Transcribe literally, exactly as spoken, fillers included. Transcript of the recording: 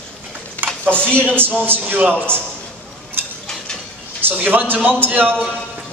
ביי פֿיר און צוואַנציק יאר אלט. זי האט געוואוינט אין מאנטריאל.